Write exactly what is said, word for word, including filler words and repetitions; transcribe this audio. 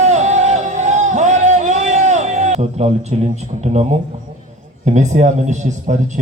స్తోత్రాలు చెల్లించుకుంటున్నాము. ఈ Messiah ministries పరిచయం.